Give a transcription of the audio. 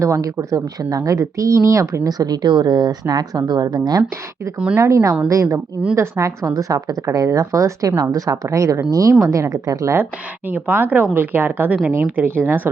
வாங்கி கொடுத்து அனுப்பிச்சிருந்தாங்க. இது தீனி அப்படின்னு சொல்லிட்டு ஒரு ஸ்நாக்ஸ் வந்து வருதுங்க. இதுக்கு முன்னாடி நான் வந்து இந்த ஸ்நாக்ஸ் வந்து சாப்பிட்டது கிடையாது. இதான் ஃபர்ஸ்ட் டைம் நான் வந்து சாப்பிட்றேன். இதோட நேம் வந்து எனக்கு தெரில. நீங்கள் பார்க்குற உங்களுக்கு யாருக்காவது இந்த நேம் தெரிஞ்சதுன்னா.